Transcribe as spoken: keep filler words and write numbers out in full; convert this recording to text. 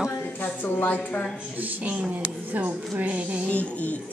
The cats will like her. Shane is so pretty.